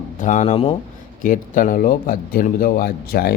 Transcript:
వాగ్దానము కీర్తనలో 18వ అధ్యాయం.